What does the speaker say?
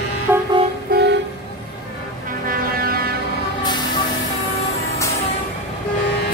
(no speech)